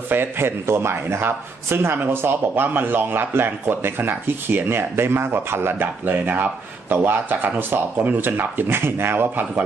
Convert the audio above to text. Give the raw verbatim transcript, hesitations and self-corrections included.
Pen ตัวใหม่นะครับ ซึ่งทาง Microsoft บอกว่ามันรองรับแรงกดในขณะที่เขียนเนี่ยได้มากกว่าพันระดับเลยนะครับ แต่ว่าจากการทดสอบก็ไม่รู้จะนับยังไงนะว่าพันกว่า